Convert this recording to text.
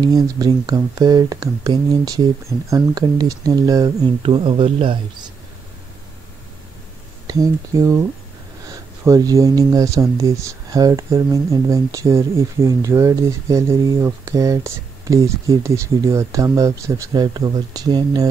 Bring comfort, companionship, and unconditional love into our lives. Thank you for joining us on this heartwarming adventure. If you enjoyed this gallery of cats, please give this video a thumb up, subscribe to our channel.